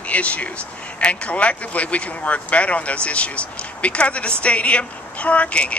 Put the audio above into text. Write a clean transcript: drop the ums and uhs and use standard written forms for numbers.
Issues, and collectively we can work better on those issues. Because of the stadium, parking.